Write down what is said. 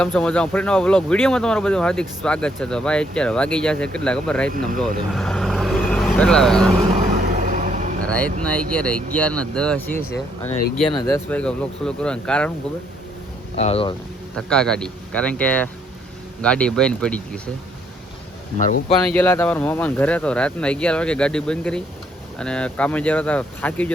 કેમ છો, મજામાં? ફરી નવા વ્લોગ વિડીયોમાં તમારું બધું હાર્દિક સ્વાગત છે. તો ભાઈ, અત્યારે વાગી જશે કેટલા ખબર? રાતના જોવો તમે કેટલા વાગ્યા? રાતના 11, 11:10 એ છે. અને 11:10 વાગે વ્લોગ ચાલુ કરવાનું કારણ શું ખબર? હા, જો ધક્કા ગાડી, કારણ કે ગાડી બંધ પડી ગઈ છે. મારા પપ્પાને ગયેલા હતા મારા મામાના ઘરે, તો રાતના 11 વાગે ગાડી બંધ કરી અને કામે ગયેલા હતા, થાકી ગયો.